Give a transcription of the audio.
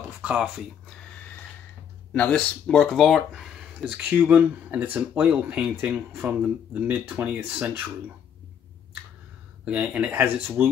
Of coffee. Now this work of art is Cuban, and it's an oil painting from the mid-20th century. Okay, and it has its roots.